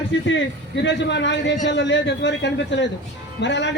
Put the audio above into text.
పరిస్థితి ఈరోజు మా నాగదేశాల్లో లేదు, ఎంతవరకు కనిపించలేదు. మరి అలాంటి.